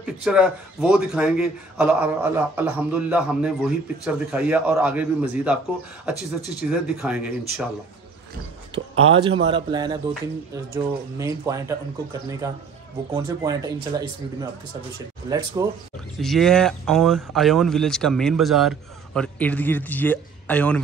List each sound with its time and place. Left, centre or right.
0.0 s a man's voice: centre
6.1 s speech: left
6.7 s a man's voice: centre
8.7 s speech: centre
13.1 s speech: centre
15.2 s speech: centre
16.2 s a man's voice: centre